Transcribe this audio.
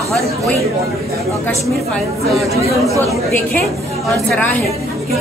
हर कोई कश्मीर फाइल्स जो फिल्म को देखें और सराहें।